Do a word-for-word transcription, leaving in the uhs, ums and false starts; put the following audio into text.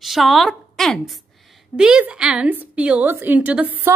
Sharp ends. These ends pierce into the